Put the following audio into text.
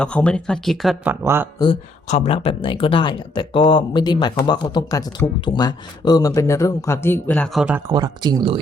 เขาไม่ได้คาดคิดคาดฝันว่าเออความรักแบบไหนก็ได้อะแต่ก็ไม่ได้หมายความว่าเขาต้องการจะทุกข์ถูกไหมเออมันเป็นในเรื่องของความที่เวลาเขารักเขารักจริงเลย